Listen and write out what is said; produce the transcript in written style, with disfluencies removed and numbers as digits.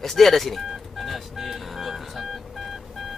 SD ada sini? Ada SD 21.